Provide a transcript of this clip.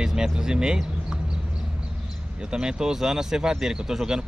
3,5 metros. Eu também tô usando a cevadeira, que eu tô jogando